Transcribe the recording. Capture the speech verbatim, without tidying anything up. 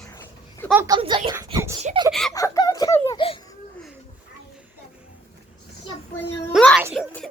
어, 깜짝이야. 아, 깜짝이야. 와.